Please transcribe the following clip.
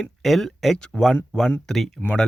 LH113 model.